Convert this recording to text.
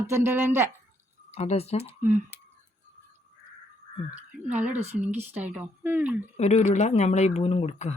മത്തന്റെ ആ ടേസ്റ്റാ. നല്ല ടേസ്റ്റ്, എനിക്ക് ഇഷ്ടമായിട്ടോ. ഒരു ഉരുള നമ്മളെ ഈ ബൂനും കൊടുക്കുക.